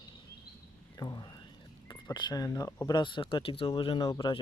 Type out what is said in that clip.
O, popatrzyłem na obraz, kocik zauważyłem na obrazie.